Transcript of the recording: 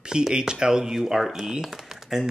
P-H-L-U-R-E. And